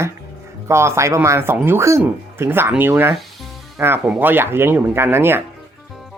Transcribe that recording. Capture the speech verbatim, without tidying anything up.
ก็ไซส์ประมาณ สอง นิ้วครึ่งถึง สาม นิ้วนะ อ่าผมก็อยากเลี้ยงอยู่เหมือนกันนะเนี่ย